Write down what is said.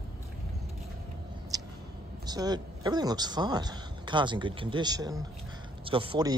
So everything looks fine. The car's in good condition. It's got 40.